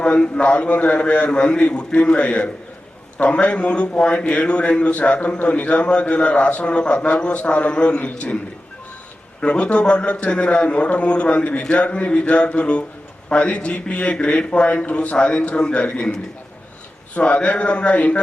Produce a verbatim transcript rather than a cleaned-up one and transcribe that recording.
నాలుగు వందల ఎనభై ఆరు మంది ఉత్తీర్ణులయ్యారు. తొంభై మూడు పాయింట్ ఏడు రెండు శాతంతో నిజామాబాద్ జిల్లా రాష్ట్రంలో పద్నాలుగో స్థానంలో నిలిచింది. ప్రభుత్వ బడులకు చెందిన నూట మూడు మంది విద్యార్థిని విద్యార్థులు పది జీపీఏ గ్రేడ్ పాయింట్లు సాధించడం జరిగింది. సో అదేవిధంగా ఇంటర్.